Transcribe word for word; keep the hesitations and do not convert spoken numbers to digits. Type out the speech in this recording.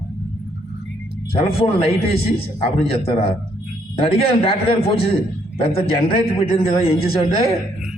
Cell phone light వేసి operation చేస్తారా? నేను అడిగాను డాక్టర్ గారు ఫోన్ చేసి, పెద్ద జనరేటర్ పెట్టాను కదా, ఏం చేసావంటే.